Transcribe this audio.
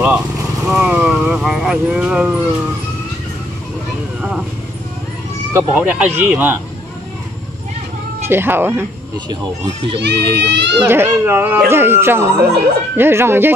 Có bỏ được cái gì mà? Chị hậu hả? Chị hậu, giống như. Giờ rong.